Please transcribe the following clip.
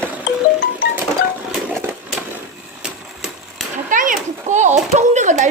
자, 땅에 붙고 엎어 공격을.